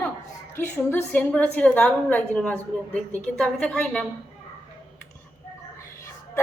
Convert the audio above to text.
কি সুন্দর সেন্ট বেরোচ্ছিল, দারুণ লাগছিল মাছগুলো দেখতে, কিন্তু আমি তো খাই না।